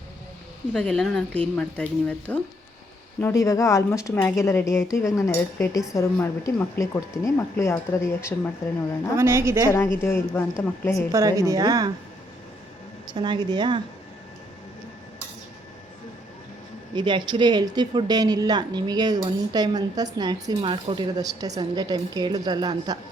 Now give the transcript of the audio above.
ಇವಾಗೆಲ್ಲನೂ ನಾನು ಕ್ಲೀನ್ ಮಾಡ್ತಾಯಿದ್ದೀನಿ ಇವತ್ತು. ನೋಡಿ, ಇವಾಗ ಆಲ್ಮೋಸ್ಟ್ ಮ್ಯಾಗಿ ಎಲ್ಲ ರೆಡಿ ಆಯಿತು. ಇವಾಗ ನಾನು ಎರಡು ಪ್ಲೇಟಿಗೆ ಸರ್ವ್ ಮಾಡಿಬಿಟ್ಟು ಮಕ್ಳಿಗೆ ಕೊಡ್ತೀನಿ. ಮಕ್ಕಳು ಯಾವ ಥರ ರಿಯಾಕ್ಷನ್ ಮಾಡ್ತಾರೆ ನೋಡೋಣ. ಪವನ್, ಹೇಗಿದೆ? ಚೆನ್ನಾಗಿದೆಯೋ ಇಲ್ವಾ ಅಂತ ಮಕ್ಕಳೇ ಸೂಪರ್ ಹೇಳ್ತಾರೆ. ಆಗಿದೆಯಾ? ಚೆನ್ನಾಗಿದೆಯಾ? ಇದು actually healthy food ಏನಿಲ್ಲ, ನಿಮಗೆ ಒನ್ ಟೈಮ್ ಅಂತ ಸ್ನ್ಯಾಕ್ಸಿಗೆ ಮಾಡಿಕೊಟ್ಟಿರೋದಷ್ಟೇ, ಸಂಜೆ ಟೈಮ್ ಕೇಳಿದ್ರಲ್ಲ ಅಂತ.